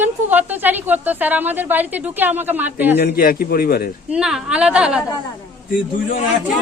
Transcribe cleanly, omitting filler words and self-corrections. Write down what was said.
খুব অত্যাচারই করতো স্যার, আমাদের বাড়িতে ঢুকে আমাকে মারতে আসতো। তিনজন কি একই পরিবারের? না, আলাদা আলাদা। দুজন।